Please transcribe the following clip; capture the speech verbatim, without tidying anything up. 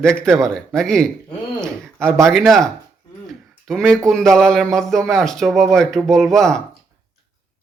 দেখতে পারে নাকি? আর বাগিনা, তুমি কোন দালালের মাধ্যমে আসছো বাবা, একটু বলবা?